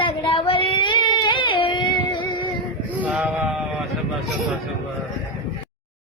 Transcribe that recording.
दगडावर. वा वा वा, शाबास, शाबास, शाबास.